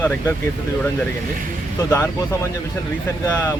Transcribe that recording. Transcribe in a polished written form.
Regular కేసులు ఇవ్వడం జరిగింది. సో దానికోసం అని చెప్పేసి రీసెంట్గా.